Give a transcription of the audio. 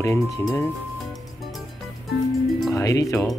오렌지는 과일이죠.